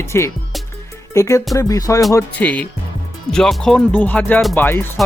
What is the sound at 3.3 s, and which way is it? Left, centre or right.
Speech, centre.